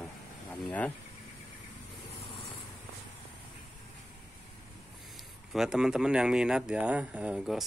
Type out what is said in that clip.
Lamnya. Buat teman-teman yang minat ya,